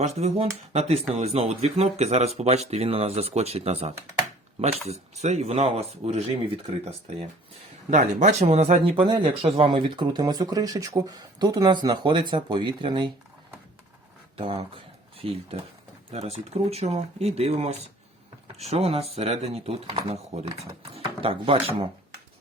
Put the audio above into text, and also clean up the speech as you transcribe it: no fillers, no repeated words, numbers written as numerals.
Ваш двигун. Натиснули знову дві кнопки, зараз побачите, він у нас заскочить назад. Бачите, все, і вона у вас у режимі відкрита стає. Далі, бачимо на задній панелі, якщо з вами відкрутимо цю кришечку, тут у нас знаходиться повітряний, так, фільтр. Зараз відкручуємо і дивимось, що у нас всередині тут знаходиться. Так, бачимо.